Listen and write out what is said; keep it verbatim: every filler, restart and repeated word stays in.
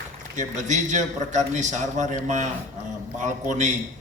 કે બધી જ પ્રકારની સારવાર એમાં અ, બાળકોની.